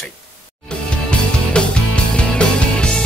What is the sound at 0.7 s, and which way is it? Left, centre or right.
Music, centre.